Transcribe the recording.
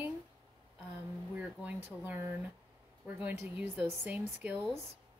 We're going to use those same skills.